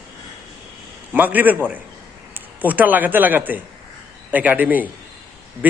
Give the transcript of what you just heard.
মাগরিবের পরে পোস্টার লাগাতে লাগাতে একাডেমি।